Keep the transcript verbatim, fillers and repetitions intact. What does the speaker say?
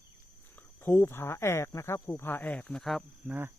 ภูผาแอกนะครับ ภูผาแอกนะครับนะ